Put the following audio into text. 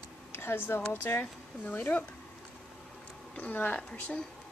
Has the halter and the lead rope. And that person.